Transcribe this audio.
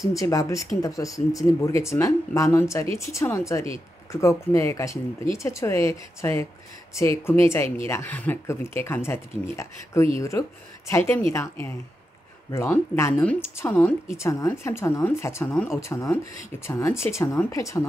마블 스킨답서스인지는 모르겠지만 10,000원짜리, 7,000원짜리 그거 구매해 가시는 분이 최초의 제 구매자입니다. 그분께 감사드립니다. 그 이후로 잘 됩니다. 예. 물론 나눔 1,000원, 2,000원, 3,000원, 4,000원, 5,000원, 6,000원, 7,000원, 8,000원.